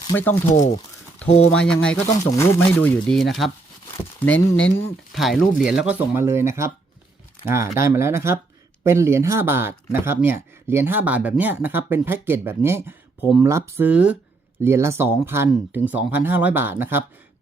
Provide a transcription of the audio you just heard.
ไม่ต้องโทร โทรมายังไงก็ต้องส่งรูปมาให้ดูอยู่ดีนะครับ เน้นเน้นถ่ายรูปเหรียญแล้วก็ส่งมาเลยนะครับ ได้มาแล้วนะครับ เป็นเหรียญ5บาทนะครับเนี่ยเหรียญ5บาทแบบเนี้ยนะครับเป็นแพ็กเกจแบบนี้ ผมรับซื้อเหรียญละ 2,000 ถึง 2,500 บาทนะครับ